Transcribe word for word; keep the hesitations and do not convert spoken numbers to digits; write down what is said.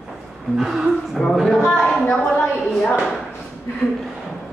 Kakain na, walang iiyak.